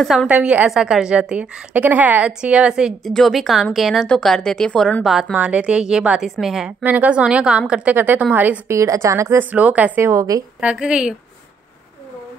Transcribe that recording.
Sometime ये ऐसा कर जाती है, लेकिन है अच्छी है वैसे, जो भी काम किए ना तो कर देती है, फ़ौरन बात मान लेती है, ये बात इसमें है। मैंने कहा सोनिया काम करते करते तुम्हारी स्पीड अचानक से स्लो कैसे हो गई, थक गई हो?